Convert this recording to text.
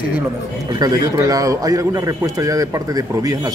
Lo mejor. Alcalde, de otro lado, ¿hay alguna respuesta ya de parte de Provías Nacional?